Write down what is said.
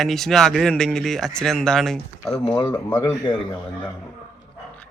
അനീഷിന് ആഗ്രഹം ഉണ്ടെങ്കിൽ അച്ഛൻ എന്താണ്? അത് മകൾക്ക് അറിയാം എന്താണ്.